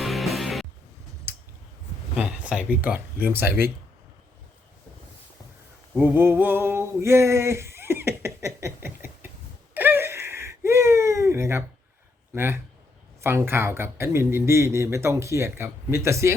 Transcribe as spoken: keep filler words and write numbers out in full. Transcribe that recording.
อ่ะใส่วิกก่อน ลืมใส่วิก วูวูวูเย่ นะครับ นะ ฟังข่าวกับแอดมินอินดี้นี่ไม่ต้องเครียดครับ มีแต่เสียง